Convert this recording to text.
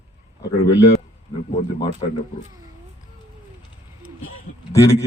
అక్కడ వెళ్ళారు. నేను ఫోన్ చేసి మాట్లాడినప్పుడు దీనికి.